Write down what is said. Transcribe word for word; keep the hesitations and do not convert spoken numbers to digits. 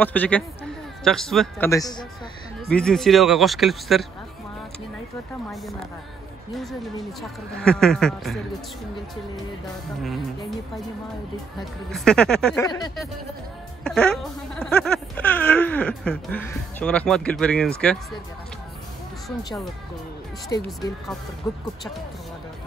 Саламатсызбы, эжеке, жакшысызбы, кандайсыз? Биздин сериалга кош келипсиздер. Рахмат. Мен айтып атам Алинага, неужели мени чакырдыңар, силерге түшкүм келчү эле деп атам. Я не понимаю дейт на кыргызском. Чоң рахмат келип бергениңизге. Силерге рахмат. Ушунчалык иштегибиз келип калыптыр, көп көп чакырып тургула деп атам.